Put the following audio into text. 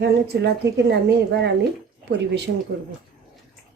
এখানে চুলা থেকে নামিয়ে এবার আমি পরিবেশন করব।